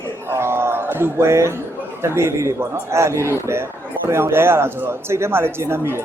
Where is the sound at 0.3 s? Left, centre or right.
Right.